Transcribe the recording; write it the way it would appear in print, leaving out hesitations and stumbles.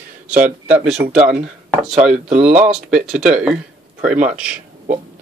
So that bit's all done. So the last bit to do, pretty much what